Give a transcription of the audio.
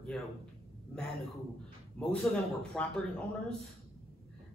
Men who, most of them were property owners.